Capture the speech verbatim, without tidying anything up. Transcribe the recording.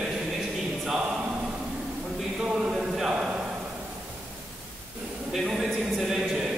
Și neștiința, Mântuitorul le întreabă: de nu veți înțelege.